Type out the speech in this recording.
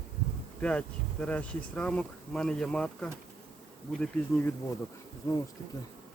5-6 рамок, у мене є матка, буде пізній відводок. Знову ж таки,